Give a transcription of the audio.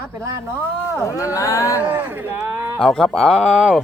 เป็นล้านเนาะ เอาครับเอา